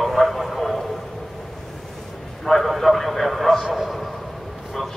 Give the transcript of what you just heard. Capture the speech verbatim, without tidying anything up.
Rifle Corps, Private W M Russell.